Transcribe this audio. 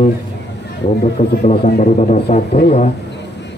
Untuk kesebelasan daripada Satria.